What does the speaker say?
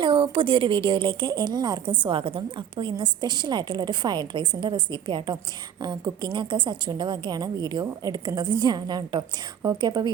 Hello, പുതിയൊരു വീഡിയോയിലേക്ക് എല്ലാവർക്കും സ്വാഗതം. അപ്പോൾ ഇന്ന് സ്പെഷ്യലായിട്ടുള്ളൊരു ഫ്രൈഡ് റൈസിന്റെ റെസിപ്പി ആട്ടോ. കുക്കിങ്ങൊക്കെ സച്ചുവിന്റെ വകയാണ്, വീഡിയോ എടുക്കുന്നത് ഞാനാണ് കേട്ടോ. ഓക്കെ, അപ്പോൾ.